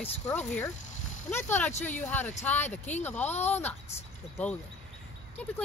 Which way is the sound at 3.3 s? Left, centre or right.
Left.